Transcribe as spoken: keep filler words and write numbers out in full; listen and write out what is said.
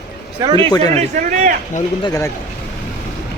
ಹುಲಿಕೋಟೆ ನೋಡಿ, ನವಲಗುಂದ, ಗದಗ.